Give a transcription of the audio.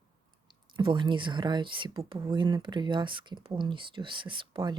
Вогні зграють всі пуповини, прив'язки, повністю все спалюють.